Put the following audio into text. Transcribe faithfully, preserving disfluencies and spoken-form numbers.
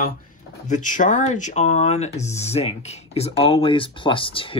The charge on zinc is always plus two.